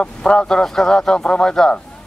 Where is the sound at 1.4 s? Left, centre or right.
Centre.